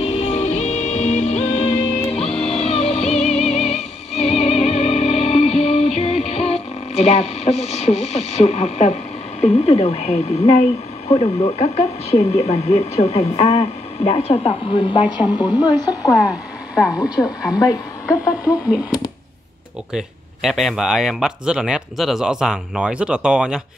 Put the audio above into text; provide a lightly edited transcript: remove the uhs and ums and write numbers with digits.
Xe đạp và một số vật dụng học tập. Tính từ đầu hè đến nay, Hội đồng đội các cấp trên địa bàn huyện Châu Thành A đã trao tặng hơn 340 suất quà và hỗ trợ khám bệnh, cấp phát thuốc miễn phí. Ok, FM và AM bắt rất là nét, rất là rõ ràng, nói rất là to nhá.